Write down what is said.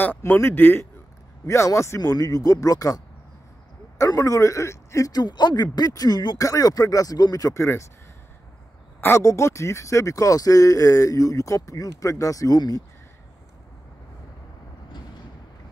Money dey where I wan see money, you go block am. Everybody go dey, if you hungry beat you, you carry your pregnancy go meet your parents. I go go thief, say because say you come use pregnancy hold me.